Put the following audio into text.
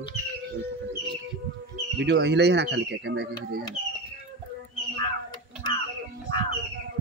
Video हिलै है ना, खाली कैमरा के हिलै है ना।